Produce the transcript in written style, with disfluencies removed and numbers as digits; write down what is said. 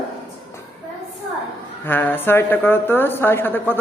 হ্যাঁ, 6টা করো তো। 6 সাথে কত?